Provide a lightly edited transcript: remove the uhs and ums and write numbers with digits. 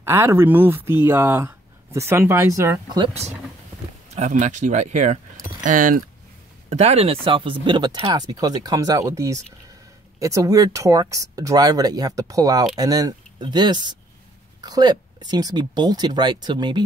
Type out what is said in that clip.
I had to remove the Sunvisor clips. I have them actually right here. And that in itself is a bit of a task because it comes out with these, it's a weird Torx driver that you have to pull out. And then this clip seems to be bolted right to maybe